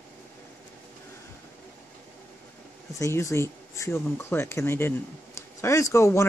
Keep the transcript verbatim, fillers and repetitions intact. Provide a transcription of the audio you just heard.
Because I usually feel them click and they didn't. So I always go one.